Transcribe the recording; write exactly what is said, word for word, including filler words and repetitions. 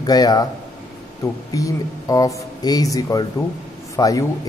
ગયા તો P of A is equal to five.